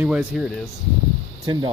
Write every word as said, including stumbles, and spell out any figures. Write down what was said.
Anyways, here it is. ten dollars.